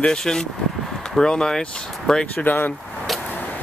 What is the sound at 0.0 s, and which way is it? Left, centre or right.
Speech, centre.